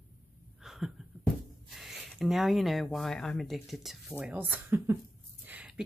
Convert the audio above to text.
And now you know why I'm addicted to foils.